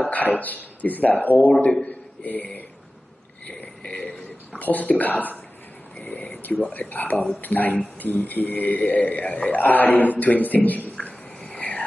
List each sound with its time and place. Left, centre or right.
0.1 s a man's voice: left
4.5 s a man's voice: left
11.0 s whispering: left